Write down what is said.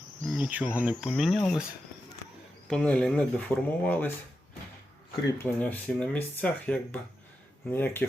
Нічого не помінялось. Панелі не деформувались, кріплення всі на місцях, якби ніяких.